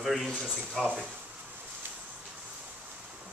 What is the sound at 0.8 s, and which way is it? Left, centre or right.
Speech, centre.